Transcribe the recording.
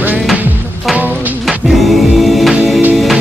Rain on me.